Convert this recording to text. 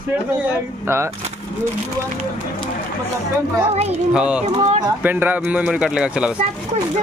हाँ, pen drive memory card लगा के चलावे। सब कुछ।